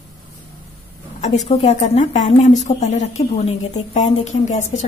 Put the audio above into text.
अब इसको क्या करना है, पैन में हम इसको पहले रख के भूनेंगे। तो एक पैन देखिए हम गैस पे।